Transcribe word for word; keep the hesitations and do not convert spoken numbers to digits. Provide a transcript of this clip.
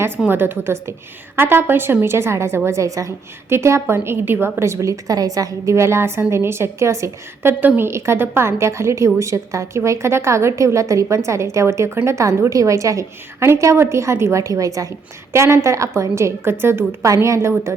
मदत होत असते. आता आपण शमीच्या झाडाजवळ जायचं आहे. तिथे आपण एक दिवा प्रज्वलित करायचा आहे. दिव्याला आसन देणे शक्य असेल तर तुम्ही एखादं पान त्याखाली ठेवू शकता किंवा एखादा कागद ठेवला तरी पण चालेल. त्यावरती अखंड तांदूळ ठेवायचे आहे आणि त्यावरती हा दिवा ठेवायचा आहे. त्यानंतर आपण जे कच्चं दूध पाणी आणलं होतं.